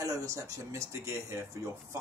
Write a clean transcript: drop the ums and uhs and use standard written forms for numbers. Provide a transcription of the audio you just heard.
Hello reception, Mr. Gear here for your